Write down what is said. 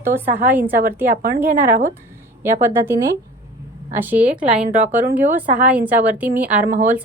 तो 6 इंचावरती आपण घेणार आहोत. या पद्धतीने अशी एक लाईन ड्रॉ करून घेऊ. 6 इंचावरती मी आर्महोल.